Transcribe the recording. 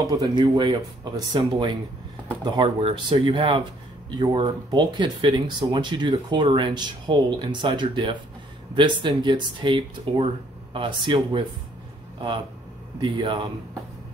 Up with a new way of assembling the hardware. So you have your bulkhead fitting. So once you do the 1/4 inch hole inside your diff, this then gets taped or sealed with the